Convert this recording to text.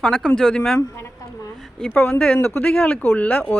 வணக்கம் ஜோதி மேம். வணக்கம் மேம். இப்போ வந்து இந்த குதிகாலுக்கு உள்ள